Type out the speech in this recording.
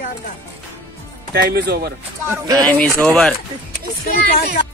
Time is over. Time is over.